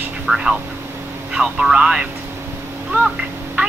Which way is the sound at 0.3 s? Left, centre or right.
Centre.